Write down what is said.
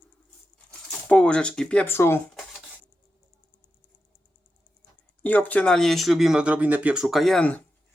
Pół łyżeczki pieprzu. I opcjonalnie, jeśli lubimy, odrobinę pieprzu cayenne.